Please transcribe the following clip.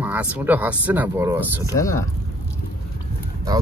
মাছ মোটে হচ্ছে না, বড় আর ছোট না। তাও।